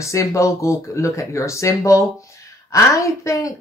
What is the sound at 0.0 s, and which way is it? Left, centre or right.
Speech, left.